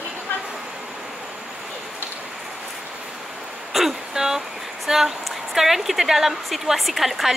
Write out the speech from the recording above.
So sekarang ni kita dalam situasi kalut-kalut.